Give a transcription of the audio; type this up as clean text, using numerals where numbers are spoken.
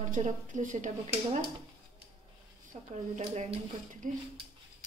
ମରିଚ ରଖିଥିଲି, ସେଇଟା ପକାଇଦେବା, ସକାଳୁ ଯେଉଁଟା ଗ୍ରାଇଣ୍ଡିଙ୍ଗ କରିଥିଲି।